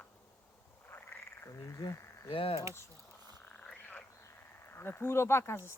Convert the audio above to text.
To nie idzie? Jest. Poszło. Ale pół robaka zostało.